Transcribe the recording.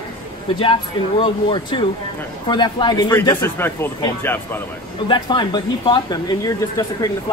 The Japs in World War II for that flag. It's pretty disrespectful to call them Japs, by the way. Oh, that's fine, but he fought them, and you're just desecrating the flag.